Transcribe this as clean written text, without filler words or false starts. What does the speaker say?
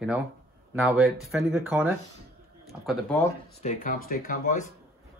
You know, now we're defending the corner. I've got the ball. Stay calm, stay calm, boys.